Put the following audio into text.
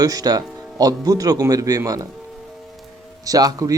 বয়সটা অদ্ভুত রকমের বেমানান। চাকরি।